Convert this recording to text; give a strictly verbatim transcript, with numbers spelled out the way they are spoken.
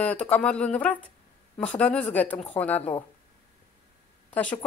ንጥቀመሉ ንብረት መኽደኑ ዝገጥም ክኸውን ኣለዎ። እታ ሽኮር።